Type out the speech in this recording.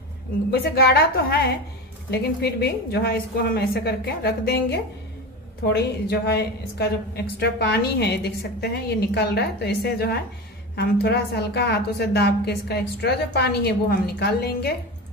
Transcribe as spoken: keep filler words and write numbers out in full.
वैसे गाढ़ा तो है लेकिन फिर भी जो है इसको हम ऐसे करके रख देंगे। थोड़ी जो है इसका जो एक्स्ट्रा पानी है ये देख सकते हैं ये निकल रहा है, तो इसे जो है हम थोड़ा सा हल्का हाथों से दाब के इसका एक्स्ट्रा जो पानी है वो हम निकाल लेंगे।